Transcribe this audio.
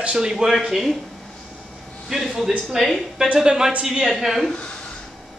Actually working. Beautiful display, better than my TV at home.